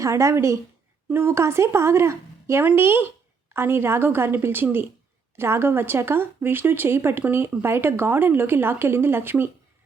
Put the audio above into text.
హడావిడి, నువ్వు కాసేపు ఆగరా, ఏమండి అని రాఘవ్ గారిని పిలిచింది. రాఘవ్ వచ్చాక విష్ణు చేయి పట్టుకుని బయట గార్డెన్లోకి లాక్కెళ్ళింది లక్ష్మి.